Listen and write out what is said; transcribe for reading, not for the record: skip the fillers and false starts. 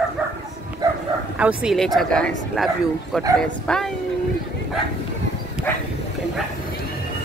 I will see you later, guys. Love you. God bless. Bye. Okay.